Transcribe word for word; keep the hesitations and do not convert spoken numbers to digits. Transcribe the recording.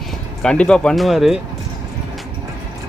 கண்டிப்பாக பண்ணுவார்.